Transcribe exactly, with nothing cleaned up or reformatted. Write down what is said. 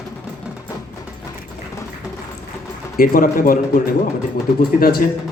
এরপর আমরা বরণ করে নেব, আমাদের মধ্যে উপস্থিত আছেন।